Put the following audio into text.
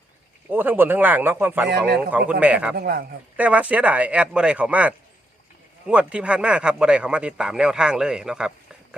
โอ้ทั้งบนทั้งล่างเนาะความฝันของคุณแม่ครับ ทั้งล่างครับ แต่ว่าเสียดายแอดบ่ได้เขามา งวดที่ผ่านมาครับบ่ได้เขามาติดตามแนวทางเลยเนาะครับ